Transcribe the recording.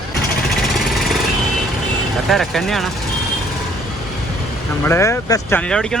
നല്ല തിരക്ക് തന്നെയാണ്. നമ്മള് ബസ് സ്റ്റാൻഡിൽ അവിടേക്കാണ്.